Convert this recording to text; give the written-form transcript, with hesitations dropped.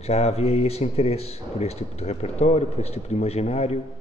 Já havia esse interesse por esse tipo de repertório, por esse tipo de imaginário.